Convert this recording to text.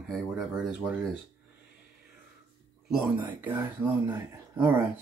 Hey, whatever it is, what it is. Long night, guys. Long night. All right.